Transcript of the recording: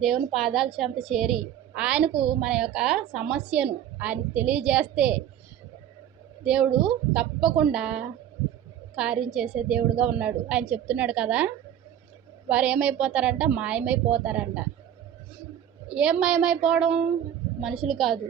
దేవుని పాదాల చెంత చేరి ఆయనకు మన యొక్క సమస్యను ఆయనకు తెలియజేస్తే దేవుడు తప్పకుండా కార్యం చేసే దేవుడుగా ఉన్నాడు. ఆయన చెప్తున్నాడు కదా, వారు ఏమైపోతారంట? మాయమైపోతారంట. ఏం మాయమైపోవడం? మనుషులు కాదు.